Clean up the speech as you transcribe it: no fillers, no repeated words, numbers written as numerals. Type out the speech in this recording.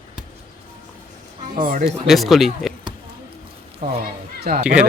ও। ডেসকলি। ও, 4। ঠিক আছে।